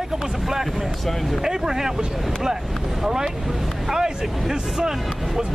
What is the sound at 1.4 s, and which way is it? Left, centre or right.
Speech, centre.